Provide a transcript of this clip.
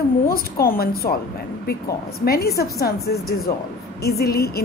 Most common solvent because many substances dissolve easily in